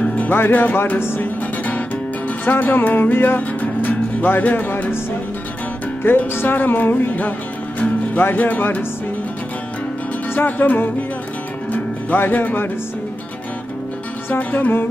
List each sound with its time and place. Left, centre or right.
0.1 s speech: left
0.9 s speech: left
2.4 s speech: left
6.0 s speech: left
10.3 s speech: left
11.7 s music: left
14.3 s speech: left